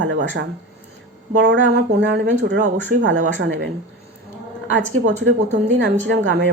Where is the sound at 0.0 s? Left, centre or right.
Right.